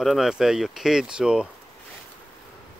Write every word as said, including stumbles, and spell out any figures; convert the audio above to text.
I don't know if they're your kids or.